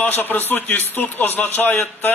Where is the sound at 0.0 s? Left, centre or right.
Left.